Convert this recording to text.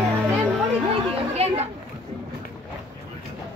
Train મોડી થઈ ગઈ.